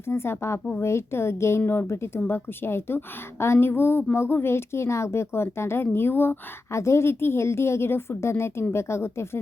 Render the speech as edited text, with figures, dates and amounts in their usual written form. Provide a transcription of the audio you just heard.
Friends, ಆ ಪಾಪು weight gain ನೋಡಿಬಿಟ್ಟು ತುಂಬ ಖುಷಿ ಆಯಿತು. ನೀವು ಮಗು ವೆಯ್ಟ್ ಗೇಯ್ನ್ ಆಗಬೇಕು ಅಂತಂದರೆ ನೀವು ಅದೇ ರೀತಿ ಹೆಲ್ದಿಯಾಗಿರೋ ಫುಡ್ಡನ್ನೇ ತಿನ್ನಬೇಕಾಗುತ್ತೆ ಫ್ರೆಂಡ್ಸ್.